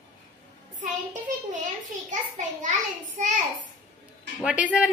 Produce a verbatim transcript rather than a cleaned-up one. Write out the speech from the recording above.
Scientific name Ficus benghalensis. What is our